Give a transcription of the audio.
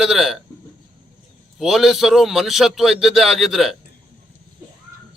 ಹೇಳಿದ್ರೆ, ಪೊಲೀಸರು ಮನುಷ್ಯತ್ವ ಇದ್ದಿದ್ದೇ ಆಗಿದ್ರೆ.